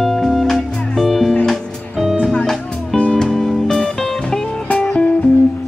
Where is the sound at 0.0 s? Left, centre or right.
Centre.